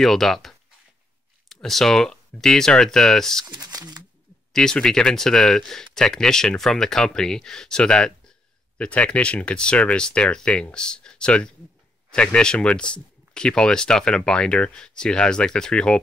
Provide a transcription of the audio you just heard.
Sealed up. So these would be given to the technician from the company so that the technician could service their things. So the technician would keep all this stuff in a binder. See, it has like the 3-hole